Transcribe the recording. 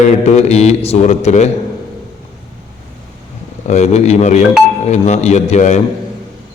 ആയിട്ട് ഈ സൂറത്തിലെ, അതായത് ഈ മറിയം എന്ന ഈ അധ്യായം.